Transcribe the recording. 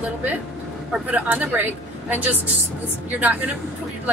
Little bit, or put it on the brake, and just, you're not going to put,